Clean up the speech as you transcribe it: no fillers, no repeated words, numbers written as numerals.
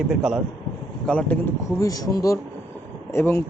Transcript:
টাইপের কালারটা কিন্তু খুবই সুন্দর এবং।